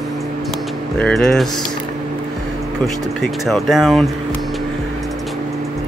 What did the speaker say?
There it is. Push the pigtail down.